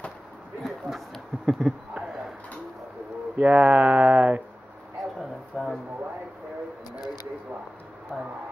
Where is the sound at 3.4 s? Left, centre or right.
Right.